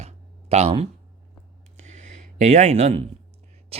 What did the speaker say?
다음 AI는.